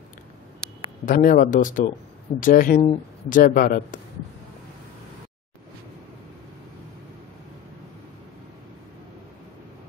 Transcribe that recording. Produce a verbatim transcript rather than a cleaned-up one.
धन्यवाद दोस्तों। जय हिंद, जय भारत।